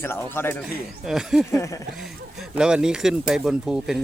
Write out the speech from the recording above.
สระเข้าได้ทุกที่ แล้ววันนี้ขึ้นไปบนภูเป็น